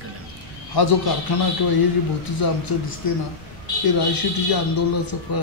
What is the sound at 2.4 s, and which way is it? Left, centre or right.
Speech, left.